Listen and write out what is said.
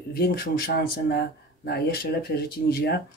Większą szansę na jeszcze lepsze życie niż ja.